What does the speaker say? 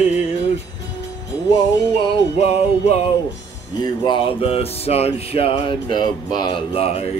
Whoa, whoa, whoa, whoa. You are the sunshine of my life.